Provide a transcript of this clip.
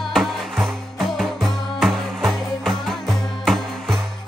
(no speech)